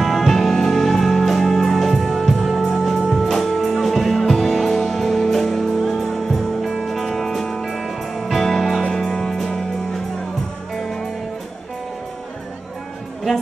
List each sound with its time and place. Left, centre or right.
0.0 s music: centre